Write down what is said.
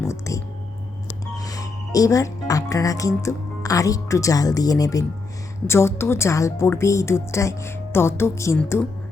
মধ্যে। এবার আপনারা কিন্তু আরেকটু জাল দিয়ে নেবেন। যত জাল পড়বে এই দুধটায় তত কিন্তু